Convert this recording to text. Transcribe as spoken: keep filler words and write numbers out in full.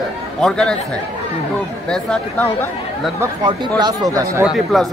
Organise है, तो पैसा कितना होगा? लगभग फोर्टी प्लस होगा। Forty plus.